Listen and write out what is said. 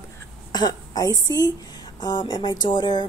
Icy, and my daughter.